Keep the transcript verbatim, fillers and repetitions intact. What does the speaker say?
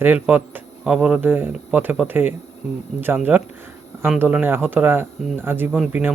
রেলপথ অবরোধের পথে পথে যানজট। আন্দোলনে আহতরা আজীবন বিনা।